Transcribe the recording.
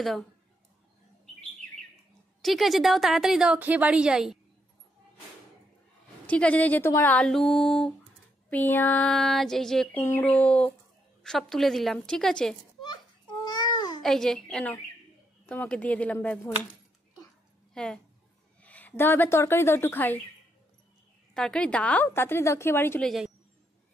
দাও। ঠিক আছে, দাও, তাড়াতাড়ি দাও, খেয়ে বাড়ি যাই। ঠিক আছে, এই যে তোমার আলু, পেঁয়াজ, এই যে কুমড়ো সব তুলে দিলাম, ঠিক আছে? এই যে এনো, তোমাকে দিয়ে দিলাম ব্যাগ ভরে। হ্যাঁ দাও, এবার তরকারি দাও, একটু খাই। তরকারি দাও, তাড়াতাড়ি দাও, খেয়ে বাড়ি চলে যাই।